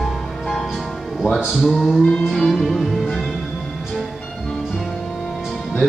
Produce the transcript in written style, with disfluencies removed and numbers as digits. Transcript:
What's more,